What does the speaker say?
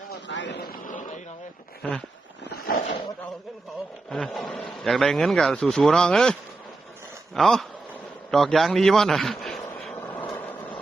อยากได้เงินก็สู้ๆ น้องเอ้ย เอา ดอกยางดีบ่น่ะ